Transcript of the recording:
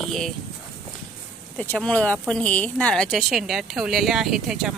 आहे, त्याच्यामुळं आपण हे नारळाच्या शेंड्या ठेवलेल्या आहेत. ह्याच्या.